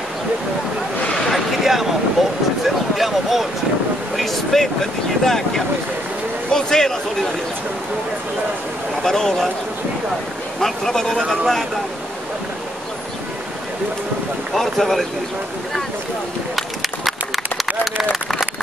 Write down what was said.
A chi diamo voce se non diamo voce, rispetto e dignità a chi ha bisogno? Cos'è la solidarietà? Una parola? Un'altra parola parlata? Forza Valentino! Bene.